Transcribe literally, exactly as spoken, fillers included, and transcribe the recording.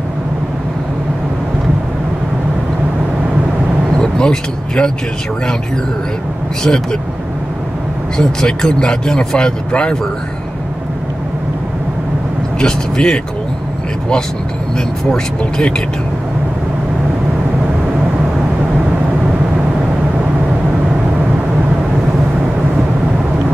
But most of the judges around here have said that since they couldn't identify the driver, just the vehicle, it wasn't an enforceable ticket.